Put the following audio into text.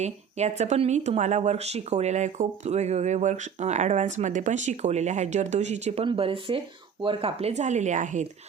याचं पण मी तुम्हाला वर्क शिकवलेलं आहे. खूप वेगवेगळे वर्क ॲडव्हान्समध्ये पण शिकवलेले आहेत. जरदोशीचे पण बरेचसे वर्क आपले झालेले आहेत.